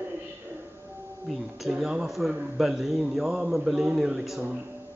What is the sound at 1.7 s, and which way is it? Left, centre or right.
A man's voice, centre.